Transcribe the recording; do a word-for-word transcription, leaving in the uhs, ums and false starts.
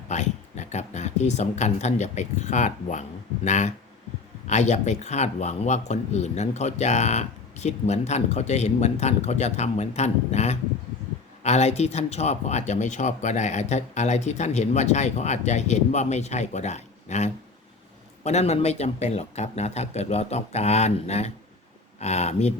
ไปนะครับนะที่สำคัญท่านอย่าไปคาดหวังนะ อาอย่าไปคาดหวังว่าคนอื่นนั้นเขาจะคิดเหมือนท่านเขาจะเห็นเหมือนท่านเขาจะทำเหมือนท่านนะ อะไรที่ท่านชอบเขาอาจจะไม่ชอบก็ได้อะไรที่ท่านเห็นว่าใช่เขาอาจจะเห็นว่าไม่ใช่ก็ได้นะ เพราะนั้นมันไม่จำเป็นหรอกครับนะถ้าเกิดเราต้องการนะ มีด